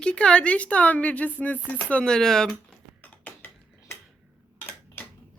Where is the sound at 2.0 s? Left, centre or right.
Centre.